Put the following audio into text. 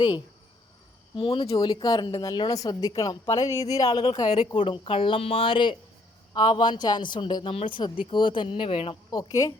3 ജോലിക്കാരുണ്ട്, നല്ലോണം ശ്രദ്ധിക്കണം. പല രീതിയിൽ ആളുകൾ കയറിക്കൂടും, കള്ളന്മാർ ആവാൻ ചാൻസ് ഉണ്ട്. നമ്മൾ ശ്രദ്ധിക്കുക തന്നെ വേണം. ഓക്കെ.